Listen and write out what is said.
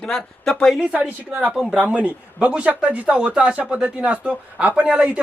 तर पहिली साडी शिकणार आपण ब्राह्मणी. बघू शकता, जिचा ओचा अशा पद्धतीने असतो. आपण याला इथे.